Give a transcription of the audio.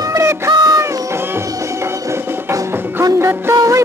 খায়। খণ্ডত্ব।